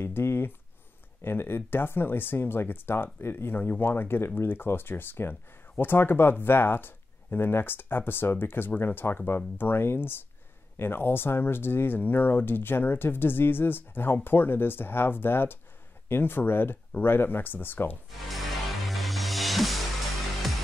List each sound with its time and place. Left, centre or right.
0.0 s speech: left
18.3 s music: centre